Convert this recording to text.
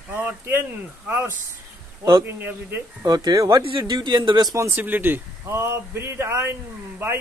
10 hours working every day. Okay, what is your duty and the responsibility? Breed and buy.